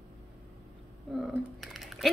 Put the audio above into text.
Oh.